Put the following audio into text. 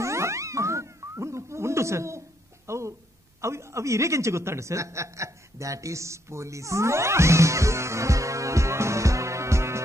ಉಂಟು ಸರ್. ಅವು ಅವು ಅವು ಹಿರೇಕೆಂಚ ಗೊತ್ತಾಂಡು sir. That is police.